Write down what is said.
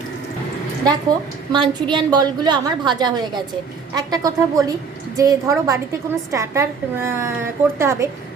দেখো মাঞ্চুরিয়ান বলগুলো আমার ভাজা হয়ে গেছে। একটা কথা বলি যে ধরো বাড়িতে কোনো স্টার্টার করতে হবে।